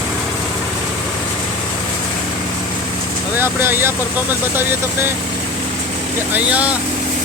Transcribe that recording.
હવે આપણે અહીંયા પરફોર્મન્સ બતાવીએ તમને કે અહીંયા.